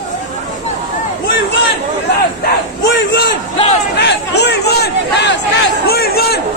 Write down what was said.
We want justice! We want justice! We want justice! We want.